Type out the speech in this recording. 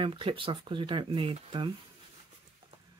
Clips off because we don't need them.